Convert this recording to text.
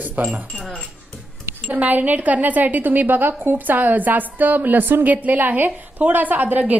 असताना. तर मॅरिनेट करण्यासाठी तुम्ही बघा, खूप जास्त लसूण घेतलेला आहे, थोडासा अद्रक.